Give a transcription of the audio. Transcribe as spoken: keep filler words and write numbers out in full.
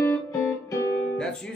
That's usually